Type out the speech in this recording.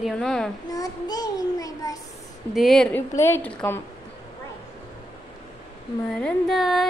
You know? Not there in my bus. There, you play, it will come. மறந்தாய்.